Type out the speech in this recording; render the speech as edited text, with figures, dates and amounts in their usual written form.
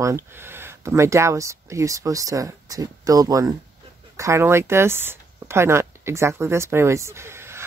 One. But my dad was supposed to build one kind of like this. Probably not exactly this, but anyways.